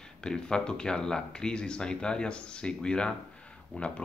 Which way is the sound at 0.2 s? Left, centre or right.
Centre.